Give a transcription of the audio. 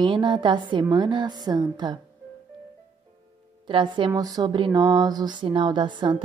Novena da Semana Santa. Tracemos sobre nós o sinal da Santa.